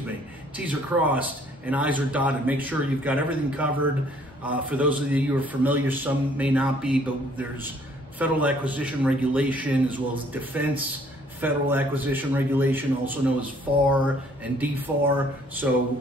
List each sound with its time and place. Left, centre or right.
0.6 s a man's voice: centre